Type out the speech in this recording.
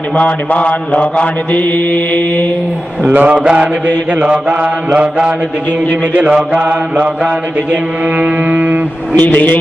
लोकानिति लोकानिति लोकान् लोकानिति किं किमिति लोकान् लोकानिति किम् इति।